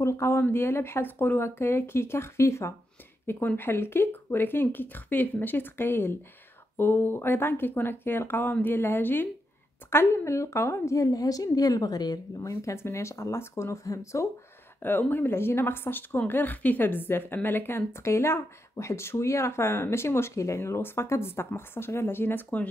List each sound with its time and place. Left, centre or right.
0.0 s a woman's voice: left
3.3 s a woman's voice: left
12.4 s speech: left
14.8 s a woman's voice: left